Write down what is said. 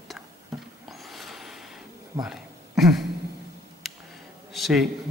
Vale. Sí.